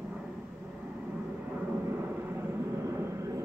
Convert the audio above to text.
(no speech)